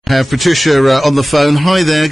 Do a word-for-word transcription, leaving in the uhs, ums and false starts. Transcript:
Have Patricia uh, on the phone. Hi there.